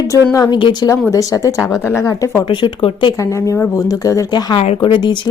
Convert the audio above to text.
জন্য আমি গেছিলাম ওদের সাথে চাপাতলা ঘাটে ফটোশুট করতে। এখানে আমি আমার বন্ধুকে ওদেরকে হায়ার করে দিয়েছিলাম।